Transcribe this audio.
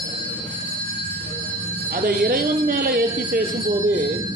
அதை இறைவன் மேலே ஏற்றி பேசும்போது.